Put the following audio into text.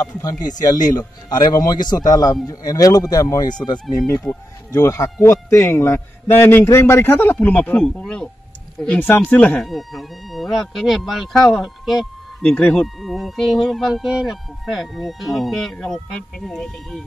Aphu aphan ke isi ale lo. Are ba moi keso ta la enverlo pute moi keso ta meme pu. Jo hako ateng la. Na ningkreng barikha ta lapulo ma phu? Lapulo. Ingsam si la he. Ingsam. La kene barikha ke. Ningkreng ahut. Ningkreng ahut abang ke lapu pe. Ningkreng ahut ke longpet pen ne i.